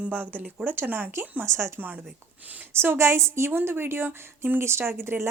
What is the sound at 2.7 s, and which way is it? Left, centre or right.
Speech, right.